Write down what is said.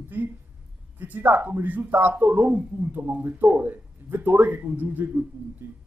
Che ci dà come risultato non un punto ma un vettore, il vettore che congiunge i due punti.